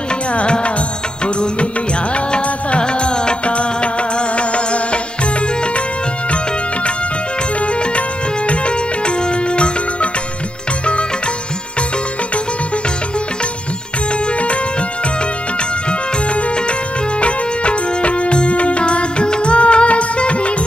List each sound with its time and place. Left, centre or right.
0.3 s music: left
1.2 s music of bollywood: left
3.4 s music: left
7.6 s music: left
15.9 s music: left